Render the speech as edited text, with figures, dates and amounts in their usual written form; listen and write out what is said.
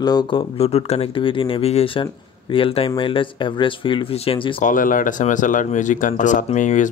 लोगों को Bluetooth connectivity, navigation, real time mileage, average fuel efficiency, call alert, SMS alert, music control, साथ में।